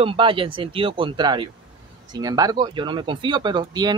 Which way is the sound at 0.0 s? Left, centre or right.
Right.